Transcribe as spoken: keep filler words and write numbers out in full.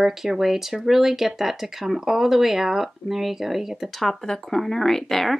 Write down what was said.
Work your way to really get that to come all the way out. And there you go, you get the top of the corner right there.